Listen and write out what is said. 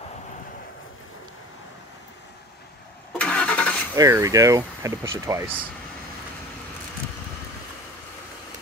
There we go. Had to push it twice.